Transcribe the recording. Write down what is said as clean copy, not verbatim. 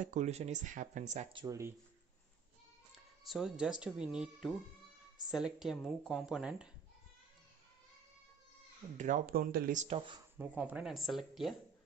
The collision is happens actually. So just we need to select a move component, drop down the list of move component and select a